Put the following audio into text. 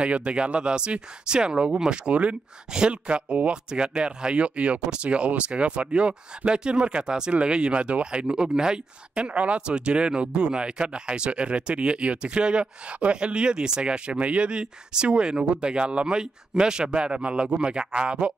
Dagaaladaasi si aan loogu mashquulin xilka uu wakhtiga dheer hayo iyo kursiga uu iskaga fadhiyo. Laakiin marka taasi laga yimaado, waxaynu ognahay in colaad soo jireen oo guuna ay ka dhaxayso Eritrea iyo Tigreega, oo xilliyadii 90-meeyadii si weyn ugu dagaalamay meesha Baarama lagu magacaabo.